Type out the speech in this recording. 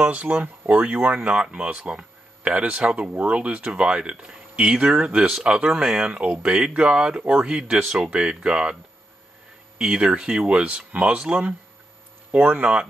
Muslim or you are not Muslim. That is how the world is divided. Either this other man obeyed God or he disobeyed God. Either he was Muslim or not.